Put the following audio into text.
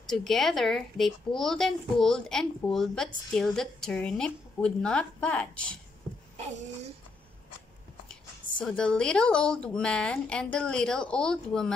Together they pulled and pulled and pulled, but still the turnip would not budge. So the little old man and the little old woman